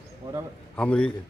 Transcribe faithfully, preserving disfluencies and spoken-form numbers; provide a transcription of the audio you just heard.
हम।